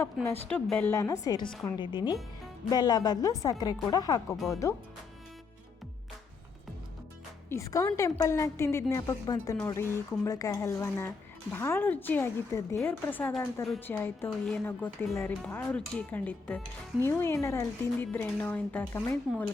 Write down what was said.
ಕಪ್ನಷ್ಟು ಬೆಲ್ಲನ ಸೇರಿಸ್ಕೊಂಡಿದ್ದೀನಿ. ಬೆಲ್ಲ ಬದಲು ಸಕ್ಕರೆ ಕೂಡ ಹಾಕೋಬೋದು. ಇಸ್ಕಾನ್ ಟೆಂಪಲ್ನಾಗ ತಿಂದಿದ್ದು ಜ್ಞಾಪಕ ಬಂತು ನೋಡ್ರಿ ಈ ಕುಂಬಳಕಾಯಿ ಹಲ್ವಾನ. ಭಾಳ ರುಚಿಯಾಗಿತ್ತು. ದೇವ್ರ ಪ್ರಸಾದ ಅಂತ ರುಚಿ ಆಯಿತೋ ಏನೋ ಗೊತ್ತಿಲ್ಲ ರೀ, ಭಾಳ ರುಚಿ ಕಂಡಿತ್ತು. ನೀವು ಏನಾರ ಅಲ್ಲಿ ತಿಂದಿದ್ರೇನೋ ಅಂತ ಕಮೆಂಟ್ ಮೂಲಕ.